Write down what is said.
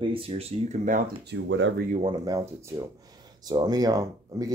Base here, so you can mount it to whatever you want to mount it to. So let me get.